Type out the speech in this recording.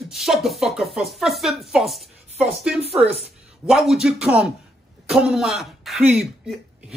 Shut the fuck up first. First and first. First thing first. Why would you come to my crib?